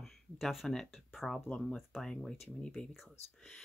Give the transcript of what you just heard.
Definite problem with buying way too many baby clothes.